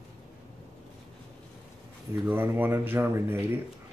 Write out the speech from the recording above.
You're going to want to germinate it.